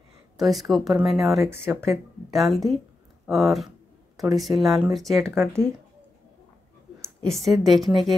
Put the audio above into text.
तो इसके ऊपर मैंने और एक सफ़ेद डाल दी और थोड़ी सी लाल मिर्च ऐड कर दी। इससे देखने के।